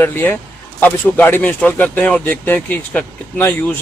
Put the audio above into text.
लिए। अब इसको गाड़ी में इंस्टॉल करते हैं और देखते हैं कि इसका कितना यूज़।